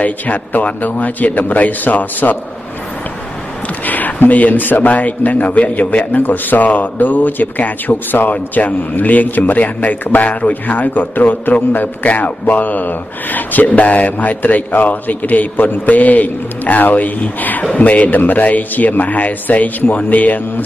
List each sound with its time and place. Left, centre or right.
0.0 s a man's voice: left
3.8 s a man's voice: left